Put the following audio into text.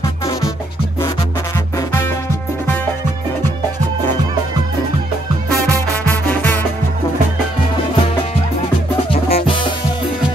(no speech)